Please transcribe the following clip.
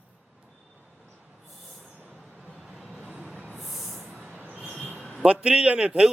ભત્રીજાને થયું.